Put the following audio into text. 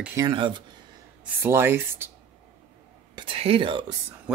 A can of sliced potatoes.